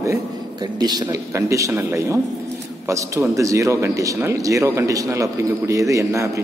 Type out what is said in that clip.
கண்டிஷனல்லையும் first வந்து zero conditional. Zero conditional அப்படிங்கக்கூடியது என்ன அப்படின்னு.